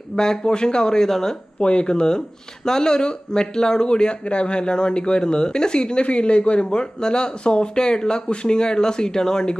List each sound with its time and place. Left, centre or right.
0.1 s speech: centre
1.6 s speech: left